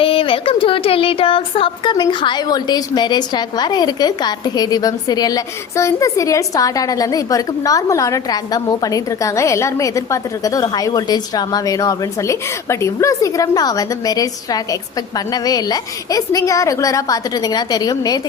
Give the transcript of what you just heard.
Welcome to Telly Talks. Upcoming high voltage marriage track வர இருக்கு கார்த்திகை தீபம் சீரியலில். ஸோ இந்த சீரியல் ஸ்டார்ட் ஆனதுலேருந்து இப்போ வரைக்கும் நார்மலான ட்ராக் தான் மூவ் பண்ணிட்டு இருக்காங்க. எல்லாருமே எதிர்பார்த்துட்டு இருக்கிறது ஒரு high voltage drama வேணும் அப்படின்னு சொல்லி. பட் இவ்வளோ சீக்கிரம் நான் வந்து marriage track expect பண்ணவே இல்லை. எஸ், நீங்கள் ரெகுலராக பார்த்துட்டு இருந்தீங்கன்னா தெரியும், நேற்று.